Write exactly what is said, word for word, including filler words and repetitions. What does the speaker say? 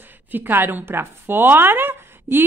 ficaram para fora e